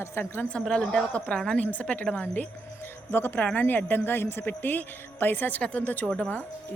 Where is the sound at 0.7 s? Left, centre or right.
Centre.